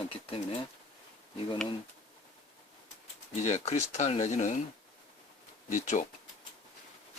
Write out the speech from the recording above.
않기 때문에 이거는 이제 크리스탈 레진은 이쪽.